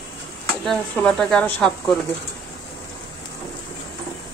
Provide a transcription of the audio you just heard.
এটা ছোলাটাকে আরো স্বাদ করবে।